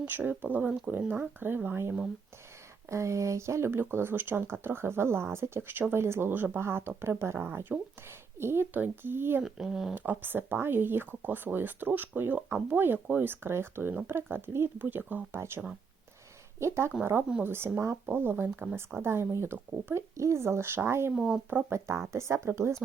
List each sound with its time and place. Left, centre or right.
0.0 s speech: right
2.9 s speech: right
8.7 s speech: right
9.4 s speech: centre
9.9 s speech: right
17.0 s speech: right
21.2 s speech: centre
21.7 s speech: right